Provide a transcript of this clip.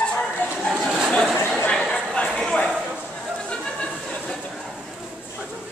All right, take it away.